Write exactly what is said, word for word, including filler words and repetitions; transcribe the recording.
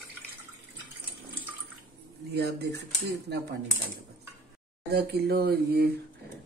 ये आप देख सकते हैं इतना पानी डाला बस। आधा किलो ये।